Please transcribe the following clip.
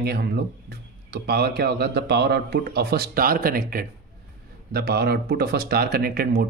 हम लोग तो पावर क्या होगा, the power output of a star connected, the power output of a star connected motor.